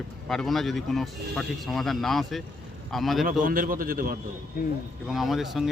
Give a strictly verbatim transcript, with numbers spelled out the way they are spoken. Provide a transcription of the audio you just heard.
পারবো না যদি কোনো সঠিক সমাধান না আসে। আমাদের তো বন্ধের পথে যেতে বাধ্য হব। এবং আমাদের সঙ্গে।